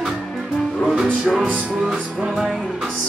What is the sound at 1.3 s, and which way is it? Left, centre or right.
Music, centre.